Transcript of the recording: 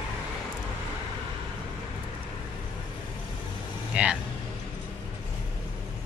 Ayan.